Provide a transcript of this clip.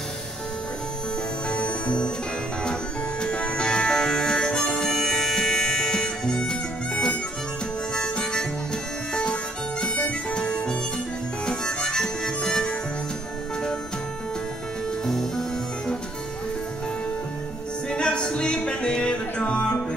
Sitting there sleeping in the doorway.